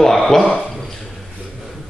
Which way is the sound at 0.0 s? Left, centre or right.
Centre.